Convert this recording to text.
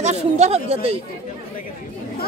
সুন্দর হোক দেই।